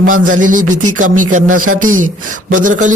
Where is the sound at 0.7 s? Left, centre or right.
Right.